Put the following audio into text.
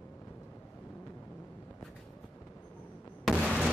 (no speech)